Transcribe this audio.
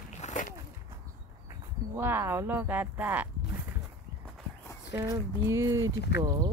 Wow, look at that. So beautiful.